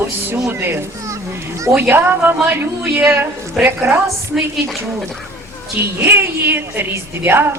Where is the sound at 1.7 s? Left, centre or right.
Right.